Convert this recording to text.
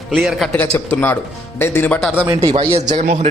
Clear కట్గా చెప్తున్నాడు. అంటే దీన్ని బట్టి అర్థం ఏంటి? వైఎస్ జగన్మోహన్ రెడ్డి.